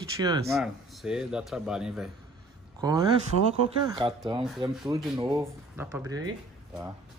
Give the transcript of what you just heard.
Que tinha antes? Mano, você dá trabalho, hein, velho. Qual é? Fala qual que é. Catamos, fizemos tudo de novo. Dá pra abrir aí? Tá.